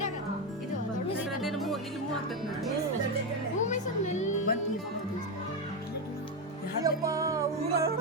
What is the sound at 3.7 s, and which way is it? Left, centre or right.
Music, left.